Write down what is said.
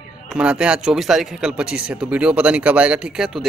मनाते हैं। आज 24 तारीख है, कल 25 है, तो वीडियो पता नहीं कब आएगा, ठीक है। तो।